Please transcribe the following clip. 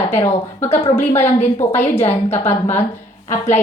Pero magka-problema lang din po kayo dyan kapag mag-apply.